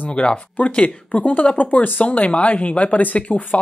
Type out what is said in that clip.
No gráfico. Por quê? Por conta da proporção da imagem, vai parecer que o